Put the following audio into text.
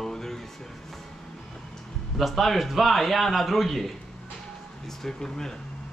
U drugi servis. Da staviš dva, jedan na drugi. Isto je kod mene.